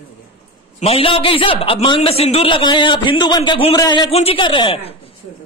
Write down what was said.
महिलाओं के हिसाब अब मांग में सिंदूर लगाए हैं, आप हिंदू बन के घूम रहे हैं, कौन ची कर रहे हैं?